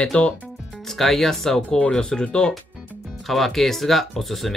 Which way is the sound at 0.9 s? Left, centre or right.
Centre.